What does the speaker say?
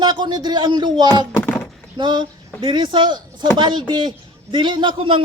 Nako ni diri ang luwag, no? Diri sa balde, dili na ko.